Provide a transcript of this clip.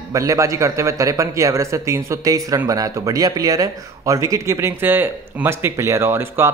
बल्लेबाजी करते हुए 53 की एवरेज से 323 रन बनाए, तो बढ़िया प्लेयर है और विकेट कीपिंग से मस्त पिक प्लेयर है और इसको आप।